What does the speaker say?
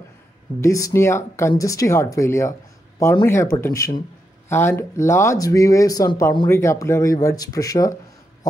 dyspnea, congestive heart failure, pulmonary hypertension, and large V waves on pulmonary capillary wedge pressure.